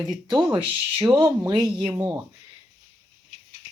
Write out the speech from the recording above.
Від того, що ми їмо.